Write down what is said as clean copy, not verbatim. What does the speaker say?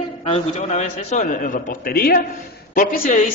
¿Han escuchado una vez eso en repostería? ¿Por qué se le dice?